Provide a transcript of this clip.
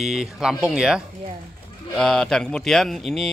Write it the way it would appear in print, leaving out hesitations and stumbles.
Lampung ya. Dan kemudian ini